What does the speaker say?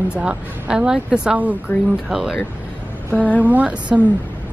Out. I like this olive green color, but I want some.